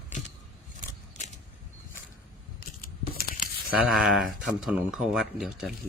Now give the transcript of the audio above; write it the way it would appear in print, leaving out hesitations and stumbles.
ศาลาทำถนนเข้าวัดเดี๋ยวจะ